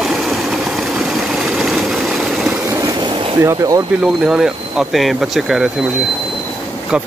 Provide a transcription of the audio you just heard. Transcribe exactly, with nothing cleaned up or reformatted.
तो यहाँ पे और भी लोग नहाने आते हैं, बच्चे कह रहे थे मुझे। काफ़ी।